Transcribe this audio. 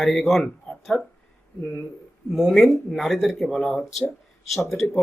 নারীগণ, অর্থাৎ মুমিন নারীদেরকে বলা হচ্ছে। শব্দটি।